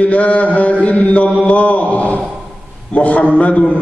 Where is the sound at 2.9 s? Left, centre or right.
Left.